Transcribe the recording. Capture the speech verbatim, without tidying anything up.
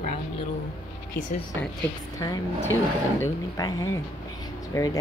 Round little pieces, and it takes time too because I'm doing it by hand. It's very